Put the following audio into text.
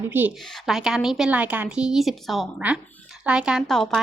พี่ๆรายการนี้เป็นรายการที่ 22 นะ รายการต่อไป